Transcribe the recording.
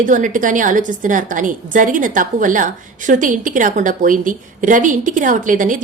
అన్నట్టుగానే ఆలోచిస్తున్నారు. కానీ జరిగిన తప్పు వల్ల శృతి ఇంటికి రాకుండా పోయింది, రవి ఇంటికి రావట్లేదని.